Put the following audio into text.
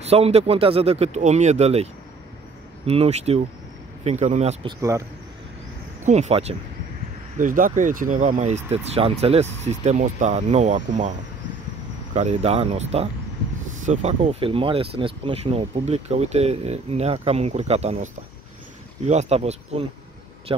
Sau îmi decontează decât 1000 de lei? Nu știu, fiindcă nu mi-a spus clar. Cum facem? Deci dacă e cineva mai isteț și a înțeles sistemul ăsta nou acum, care e de anul ăsta, să facă o filmare, să ne spună și nouă public că uite, ne-a cam încurcat anul ăsta. Eu asta vă spun. Ce